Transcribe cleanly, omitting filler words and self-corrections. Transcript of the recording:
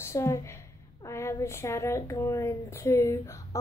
So I have a shout out going to.